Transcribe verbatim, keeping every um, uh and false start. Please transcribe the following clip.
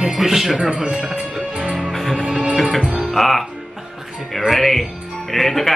You sure about that? Ah, you ready? You ready to